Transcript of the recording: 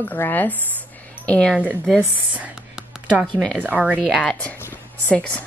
Progress, and this document is already at 6